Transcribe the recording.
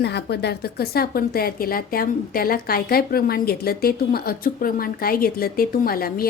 हा पदार्थ कसा आपण तयार केला, त्याला काय काय प्रमाण घेतलं ते अचूक प्रमाण काय घेतलं ते तुम्हाला मी.